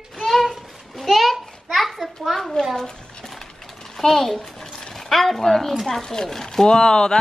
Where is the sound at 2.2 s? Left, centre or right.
Centre.